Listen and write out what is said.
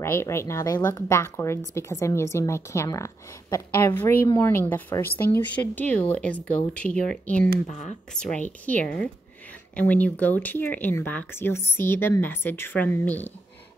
Right? Right now they look backwards because I'm using my camera. But every morning, the first thing you should do is go to your inbox right here. And when you go to your inbox, you'll see the message from me.